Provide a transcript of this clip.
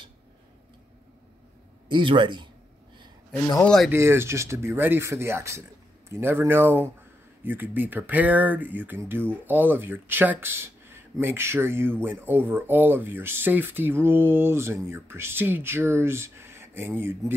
He's ready. And the whole idea is just to be ready for the accident. You never know. You could be prepared. You can do all of your checks. Make sure you went over all of your safety rules and your procedures, and you